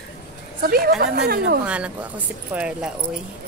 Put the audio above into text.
Sabihin mo Alam na nila ang pangalan ko. Ako si Perla, oy.